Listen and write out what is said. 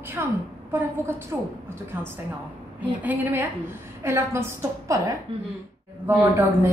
Kan bara våga tro att du kan stänga av. Hänger ni med? Eller att man stoppar det. Vardag.